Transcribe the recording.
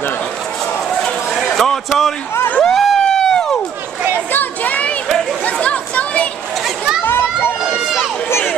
Go on, Tony. Woo! Let's go, Jerry. Let's go, Tony. Let's go, Tony.